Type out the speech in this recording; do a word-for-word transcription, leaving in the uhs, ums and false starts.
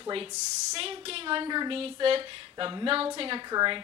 Plates sinking underneath it, the melting occurring.